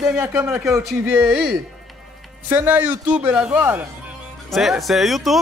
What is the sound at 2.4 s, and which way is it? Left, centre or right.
Speech, centre.